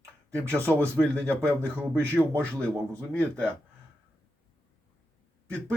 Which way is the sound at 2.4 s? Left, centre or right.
Centre.